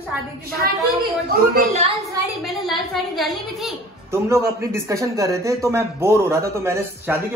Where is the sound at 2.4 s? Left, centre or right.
Centre.